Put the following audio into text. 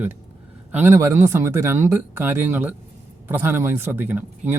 വരും. അങ്ങനെ വരുന്ന സമയത്ത് രണ്ട് കാര്യങ്ങൾ പ്രധാനമായും ശ്രദ്ധിക്കണം. ഇങ്ങനെ.